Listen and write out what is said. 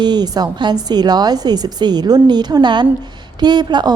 2444 รุ่นนี้เท่านั้น ที่พระองค์